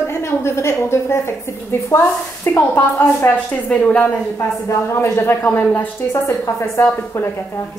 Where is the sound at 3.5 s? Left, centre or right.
Left.